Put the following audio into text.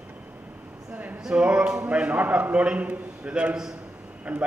Sir, So by not uploading results and by